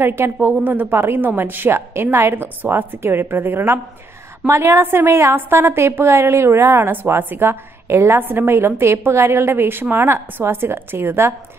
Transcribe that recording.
കഴിക്കാൻ പോകുന്നു എന്ന് പറയുന്നു മനുഷ്യ എന്നായിരുന്നു സ്വാസികയുടെ പ്രതികരണം. മലയാള സിനിമയിലെ ആസ്ഥാന തേപ്പുകാരികളിൽ ഒരാളാണ് സ്വാസിക. എല്ലാ സിനിമയിലും തേപ്പുകാരികളുടെ വേഷമാണ് സ്വാസിക ചെയ്തത്.